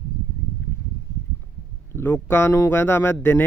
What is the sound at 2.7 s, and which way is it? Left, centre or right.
Speech, left.